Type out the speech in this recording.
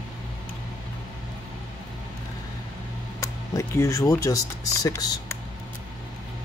Like usual, just 6.